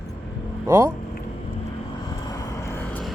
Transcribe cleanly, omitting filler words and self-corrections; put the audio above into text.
어?